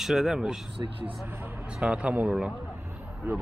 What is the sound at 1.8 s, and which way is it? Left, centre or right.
Speech, centre.